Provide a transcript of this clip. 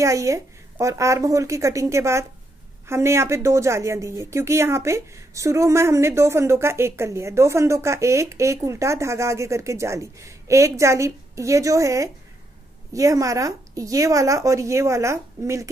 आई है और arm hole की कटिंग के बाद हमने यहाँ पे दो जालियां दी है, क्योंकि यहाँ पे शुरू में हमने दो फंदों का एक कर लिया है। दो फंदों का एक, एक उल्टा धागा आगे करके जाली, एक जाली, ये जो है ये हमारा ये वाला और ये वाला मिलके।